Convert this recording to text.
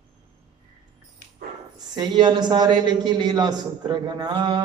సెయ్యి అనుసారే లిఖి లీలా సూత్రగణ.